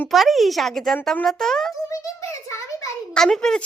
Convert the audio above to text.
পারিস? আগে জানতাম না তো। তুমি ডিম পেরেছো, আমি পারিনি। আমি পেরেছি।